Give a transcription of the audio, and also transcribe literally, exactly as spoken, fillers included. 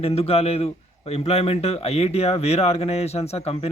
ఎందుకు కాలేదు? ఎంప్లాయ్మెంట్ ఐఐటియా, వేరే ఆర్గనైజేషన్సా, కంపెనీ?